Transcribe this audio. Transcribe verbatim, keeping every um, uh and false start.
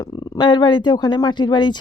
মায়ের বাড়িতে ওখানে মাটির বাড়ি।